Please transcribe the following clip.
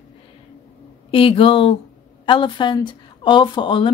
Eagle, elephant, O for.